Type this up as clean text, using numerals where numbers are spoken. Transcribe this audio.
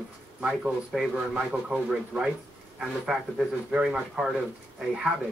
Michael Spavor and Michael Kovrig's rights, and the fact that this is very much part of a habit.